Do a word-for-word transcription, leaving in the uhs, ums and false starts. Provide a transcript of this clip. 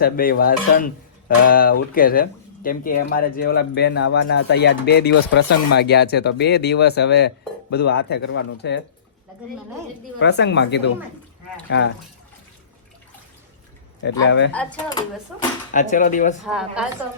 બે વાસણ અ, ઉટકે છે, કેમ કે અમારે જે ઓલા બેન આવવાના હતા એ આજ બે દિવસ પ્રસંગમાં ગયા છે, તો બે દિવસ હવે બધું હાથે કરવાનું છે. પ્રસંગમાં કીધું, હા, એટલે હવે આ છ દિવસ હો. આ છેલ્લો દિવસ. હા, કાલ તો.